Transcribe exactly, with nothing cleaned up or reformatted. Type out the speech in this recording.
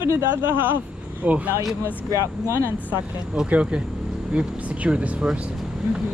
The other half. Oh. Now you must grab one and suck it. Okay, okay. We secure this first.